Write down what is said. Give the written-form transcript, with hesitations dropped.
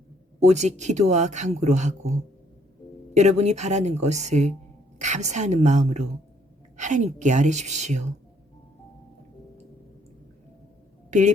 오직 기도와 간구로 하고 여러분이 바라는 것을 감사하는 마음으로 하나님께 아뢰십시오.